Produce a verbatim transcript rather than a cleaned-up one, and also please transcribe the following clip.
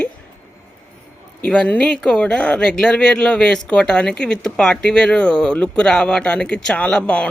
ఇవన్నీ కూడా regular వేర్లో వేసుకోవటానికి, with party wear look రావటానికి చాలా బాగుంటాయి.